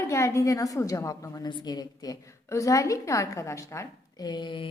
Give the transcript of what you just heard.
Geldiğinde nasıl cevaplamanız gerektiği. Özellikle arkadaşlar.